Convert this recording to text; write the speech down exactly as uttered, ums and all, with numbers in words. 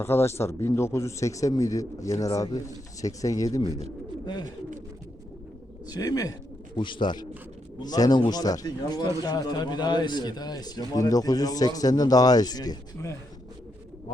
Arkadaşlar bin dokuz yüz seksen miydi Yener abi? seksen yedi miydi? Evet. Şey mi? Kuşlar. Bunlar Senin kuşlar. Kuşlar daha, tabii daha eski, daha eski. bin dokuz yüz seksenden daha eski. Evet.